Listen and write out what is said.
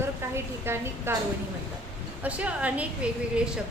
तर काही ठिकाणी कारवणी म्हणतात. असे अनेक वेगवेगळे शब्द.